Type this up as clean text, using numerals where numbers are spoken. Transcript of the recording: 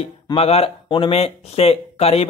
मगर उनमें से करीब।